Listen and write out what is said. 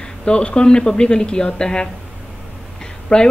तो उसको हमने पब्लिकली किया होता है। प्राइवेट।